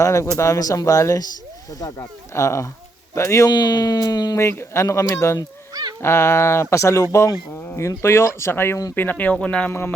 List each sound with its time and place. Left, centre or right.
0.0 s speech: left
3.5 s speech: left
4.4 s speech: left; by 9.7 s centre